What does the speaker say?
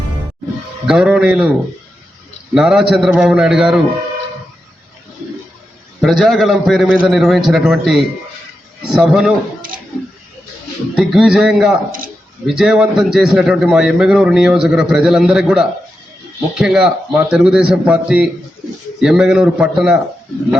గౌరవనీయులు నారా చంద్రబాబు నాయుడు గారు ప్రజాగళం పేరు మీద నిర్వహించినటువంటి సభను దిగ్విజయంగా విజయవంతం చేసినటువంటి మా ఎమ్మిగనూరు నియోజకవర్గ ప్రజలందరికీ కూడా, ముఖ్యంగా మా తెలుగుదేశం పార్టీ ఎమ్మిగనూరు పట్టణ.